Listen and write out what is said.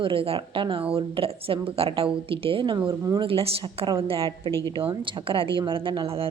ஒரு கரெக்டாக நான் ஒரு செம்பு கரெக்டாக ஊற்றிட்டு நம்ம ஒரு 3 கிளாஸ் சர்க்கரை வந்து ஆட் பண்ணிக்கிட்டோம். சர்க்கரை அதிகமாக இருந்தால் நல்லா தான்.